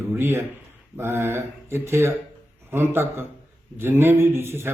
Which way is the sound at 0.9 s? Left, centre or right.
Right.